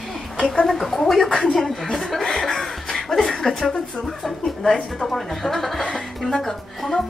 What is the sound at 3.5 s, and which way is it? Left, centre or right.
A woman's voice, centre.